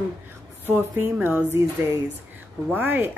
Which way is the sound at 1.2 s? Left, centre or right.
Right.